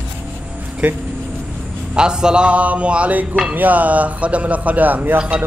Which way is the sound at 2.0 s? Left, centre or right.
Centre.